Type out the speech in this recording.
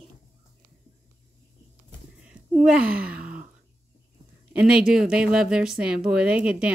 Wow. And they do. They love their sand. Boy, they get down.